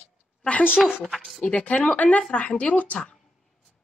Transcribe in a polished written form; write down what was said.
راح نشوفوا إذا كان مؤنث راح نديرو ta.